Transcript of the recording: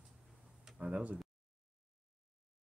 That was a